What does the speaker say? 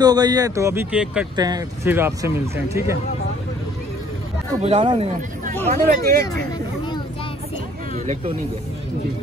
हो गई है तो अभी केक कटते हैं, फिर आपसे मिलते हैं, ठीक है। तो बुझाना नहीं है, इलेक्ट्रॉनिक है।